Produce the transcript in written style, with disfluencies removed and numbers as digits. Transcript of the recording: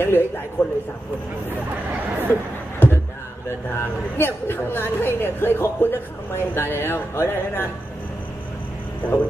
ยังเหลืออีกหลายคนเลย3 คน เดินทางเดินทาง เนี่ยกูทำงานให้เนี่ยเคยขอบคุณนะคำไหม ได้แล้ว อ๋อได้แล้วนะ ขอบคุณ